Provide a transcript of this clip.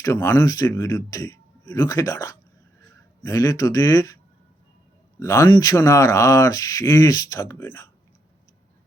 মানুষদের বিরুদ্ধে রুখে দাঁড়া, নইলে তোদের লাঞ্ছনার আর শেষ থাকবে না।